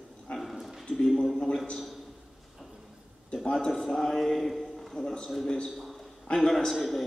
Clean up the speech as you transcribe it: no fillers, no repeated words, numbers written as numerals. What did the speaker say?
And to be more knowledge. The butterfly, over service. I'm gonna say the